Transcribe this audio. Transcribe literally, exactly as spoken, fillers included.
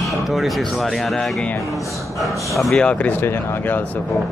थोड़ी सी सवारियाँ रह गई हैं, अभी आखिरी स्टेशन आ गया अल-सफूफ।